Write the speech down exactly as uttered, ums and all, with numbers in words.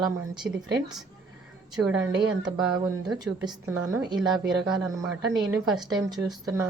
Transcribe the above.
మంచిది ఫ్రెండ్స్. చూడండి ఎంత బాగుందో చూపిస్తున్నాను. ఇలా విరగాలన్నమాట. నేను ఫస్ట్ టైం చూస్తున్నాను.